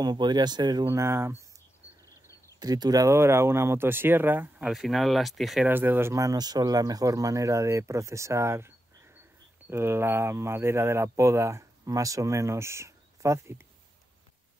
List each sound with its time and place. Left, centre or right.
0.0 s speech: centre
2.6 s speech: centre